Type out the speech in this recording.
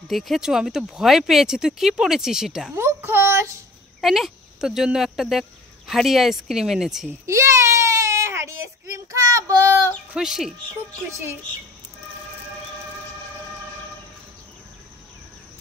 দেখেছো, আমি তো ভয় পেয়েছি। তুই কি পড়েছিস এটা? মুখোশ। এনে তোর জন্য একটা দেখ হাড়ি আইসক্রিম এনেছি। ইয়ে, হাড়ি আইসক্রিম খাবো। খুশি? খুব খুশি।